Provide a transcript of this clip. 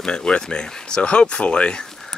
With me. So hopefully